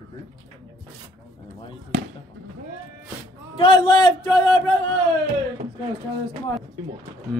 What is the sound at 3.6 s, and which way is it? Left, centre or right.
Speech, left.